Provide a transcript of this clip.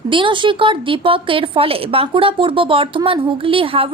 দিনশিখর দীপকের ফলে বাঁকুড়া, পূর্ব বর্ধমান, হুগলি, হাওড়া।